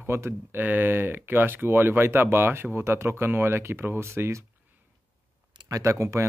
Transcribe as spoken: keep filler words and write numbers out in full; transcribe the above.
Por conta é, que eu acho que o óleo vai estar baixo, eu vou estar trocando o óleo aqui pra vocês. Aí tá acompanhando.